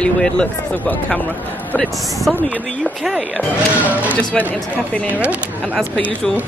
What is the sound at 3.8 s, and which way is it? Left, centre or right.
Speech, right.